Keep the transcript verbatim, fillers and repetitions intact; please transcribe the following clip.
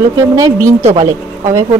এগুলোকে মনে হয় বিন্ত বলে। কবে।